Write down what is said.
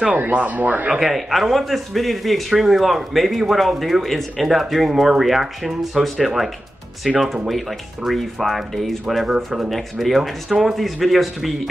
A lot more. Okay, I don't want this video to be extremely long. Maybe what I'll do is end up doing more reactions, post it like, so you don't have to wait like 3-5 days, whatever, for the next video. I just don't want these videos to be